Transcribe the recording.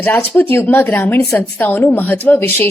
રાજપૂત યુગમાં ગ્રામીણ સંસ્થાઓનું મહત્વ વિશેષ.